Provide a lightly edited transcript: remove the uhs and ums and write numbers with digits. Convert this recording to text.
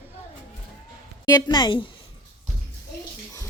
Gate নাই।